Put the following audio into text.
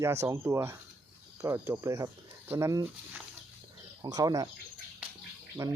ยา2ตัว ก็จบเลยครับตอนนั้น ของเขานะ่ะ มัน